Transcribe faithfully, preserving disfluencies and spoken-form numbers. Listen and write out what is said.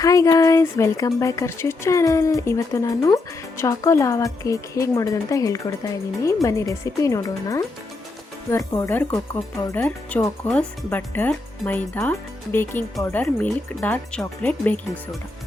Hi guys, welcome back Arshu channel. ಇವತ್ತು ನಾನು Chacko lava cake ಹೇಗೆ ಮಾಡೋದು ಅಂತ ಹೇಳ್ಕೊಡ್ತಾ ಇದ್ದೀನಿ. ಬನ್ನಿ, ರೆಸಿಪಿ ನೋಡೋಣ. Sugar powder, cocoa powder, Chocos, butter, maida, baking powder, milk, dark chocolate, baking soda.